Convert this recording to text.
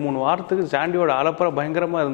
3 வாரத்துக்கு சாண்டியோட அலப்பறை பயங்கரமாக.